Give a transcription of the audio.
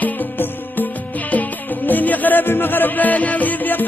منين يغرب المغرب أنا ويضيق.